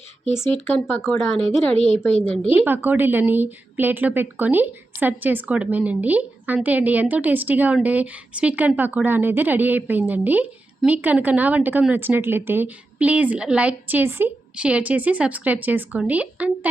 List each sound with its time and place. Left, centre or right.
0.6 s speech: centre
1.7 s a woman's voice: left
2.5 s a woman's voice: centre